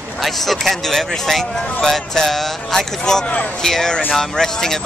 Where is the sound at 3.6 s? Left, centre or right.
Centre.